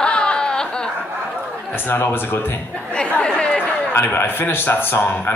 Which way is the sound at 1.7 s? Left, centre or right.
Left.